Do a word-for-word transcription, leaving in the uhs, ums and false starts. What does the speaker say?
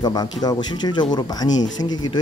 많기도 하고 실질적으로 많이 생기기도.